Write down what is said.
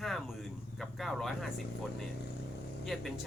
50,000 กับ 950 คนเนี่ย แยกเป็น